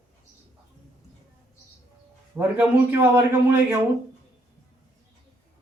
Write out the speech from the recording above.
वर्गमूळ किंवा वर्गमुळे घेऊन.